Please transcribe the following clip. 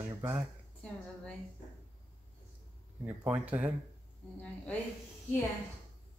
On your back? Timberley. Can you point to him? Right here.